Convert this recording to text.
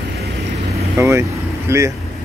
Calma aí, clear.